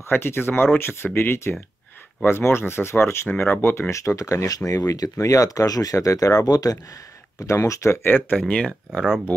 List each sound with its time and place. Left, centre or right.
0.1 s speech: left
8.1 s speech: centre